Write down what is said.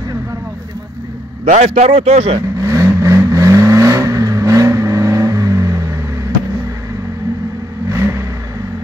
Да, и второй тоже.